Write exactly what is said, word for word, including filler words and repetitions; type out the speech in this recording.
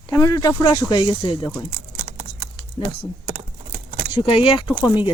টমেটোটা পুরা শুকাই গেছে, দেখুন, দেখছুন, শুকাইয়ে একটু কমি গেছে।